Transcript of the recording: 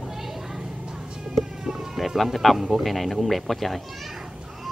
Đẹp lắm, cái tông của cây này nó cũng đẹp quá trời.